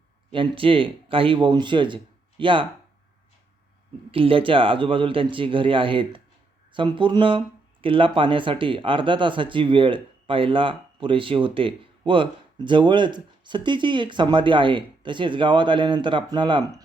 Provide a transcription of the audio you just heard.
यांचे काही वंशज या किल्ल्याच्या आजूबाजूला त्यांची घरे आहेत. संपूर्ण किल्ला पाहण्यासाठी अर्धा तासाची वेळ पाहायला पुरेशी होते व जवळच सतीची एक समाधी आहे. तसेच गावात आल्यानंतर आपणाला.